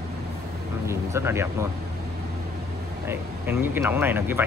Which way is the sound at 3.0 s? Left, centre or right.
Centre.